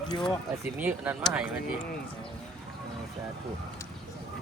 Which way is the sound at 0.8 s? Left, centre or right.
Centre.